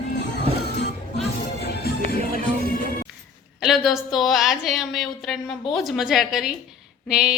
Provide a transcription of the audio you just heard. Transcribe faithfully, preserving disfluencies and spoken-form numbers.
Hello દોસ્તો, આજે અમે ઉત્તરાયણમાં બહુ જ મજા કરી ને.